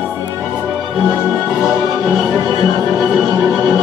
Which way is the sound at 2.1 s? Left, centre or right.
Centre.